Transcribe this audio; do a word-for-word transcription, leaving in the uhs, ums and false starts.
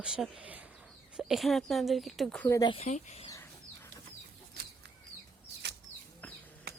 এখানে আপনাদেরকে একটু ঘুরে দেখাই।